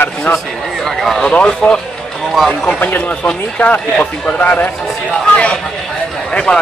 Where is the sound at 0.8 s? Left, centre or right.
Centre.